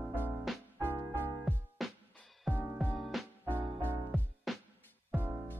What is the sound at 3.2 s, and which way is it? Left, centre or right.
Music, centre.